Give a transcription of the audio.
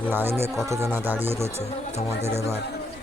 লাইনে কতজনা দাঁড়িয়ে রয়েছে তোমাদের এবার।